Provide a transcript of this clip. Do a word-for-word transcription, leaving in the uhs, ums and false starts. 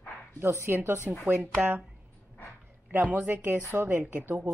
doscientos cincuenta gramos de queso del que tú gustes.